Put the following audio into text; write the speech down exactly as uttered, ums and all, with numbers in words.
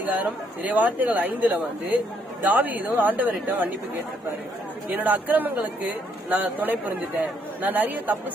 அதிகாரம் இறைவார்த்தைகள் ஐந்துல வந்து தாவீதும் ஆண்டவர்கிட்ட மன்னிப்பு கேட்டிருப்பாரு. என்னோட அக்கிரமங்களுக்கு நான் துணை புரிஞ்சுட்டேன், நான் நிறைய தப்பு.